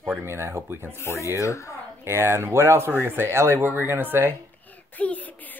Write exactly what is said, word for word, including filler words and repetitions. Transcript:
Supporting me, and I hope we can support you. And what else were we gonna say? Ellie, what were we gonna say? Please.